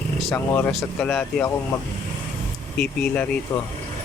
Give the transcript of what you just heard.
Isang oras at kalahati akong magpipila rito.